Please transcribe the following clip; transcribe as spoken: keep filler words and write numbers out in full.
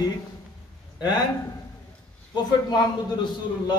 And Prophet Muhammad Rasulullah.